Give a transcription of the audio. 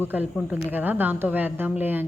కలిపి ఉంటుంది కదా, దాంతో వేద్దాంలే అని.